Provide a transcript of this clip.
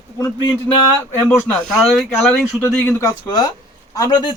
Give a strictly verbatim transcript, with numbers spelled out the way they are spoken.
কোনো প্রিন্ট না, এমবোস না, কালারিং কালারিং সুতো দিয়ে কিন্তু কাজ করা। আমরা।